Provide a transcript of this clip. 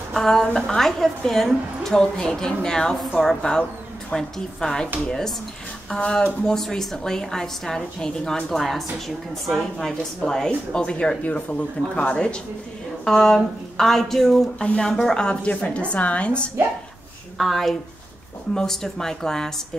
I have been tole painting now for about 25 years. Most recently, I've started painting on glass, as you can see my display over here at beautiful Lupin Cottage. I do a number of different designs. Most of my glass